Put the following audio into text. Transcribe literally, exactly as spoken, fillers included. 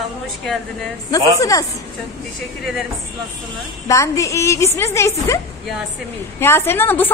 Hoş geldiniz. Nasılsınız? Çok teşekkür ederim. Siz nasılsınız? Ben de iyiyim. İsminiz ne sizin? Yasemin. Yasemin Hanım, bu